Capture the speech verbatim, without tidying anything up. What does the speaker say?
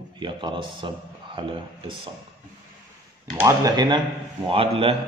يترسب على الساق. المعادلة هنا معادلة.